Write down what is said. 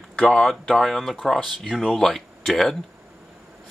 God die on the cross? You know, like dead?